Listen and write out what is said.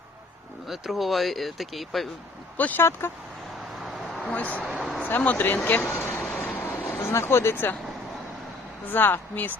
Торгова такий площадка. Ось це Модринки. Знаходиться за містом.